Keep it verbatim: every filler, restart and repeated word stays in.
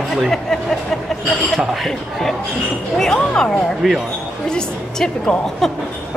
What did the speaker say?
Lovely time. We are. We are. We're just typical.